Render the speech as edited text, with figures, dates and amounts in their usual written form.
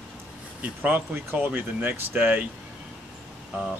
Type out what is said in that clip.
He promptly called me the next day.